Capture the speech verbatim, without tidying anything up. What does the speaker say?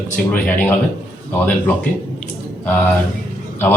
সেগুলোর হিয়ারিং হবে আমাদের ব্লকে। আর।